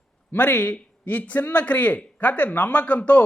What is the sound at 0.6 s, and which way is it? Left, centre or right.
A man's voice, left.